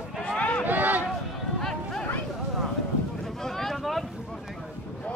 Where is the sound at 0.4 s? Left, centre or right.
Left.